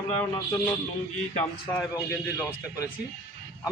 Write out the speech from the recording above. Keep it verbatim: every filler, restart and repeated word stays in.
আমরা ওনার জন্য লুঙ্গি, গামছা এবং গেঞ্জির ব্যবস্থা করেছি।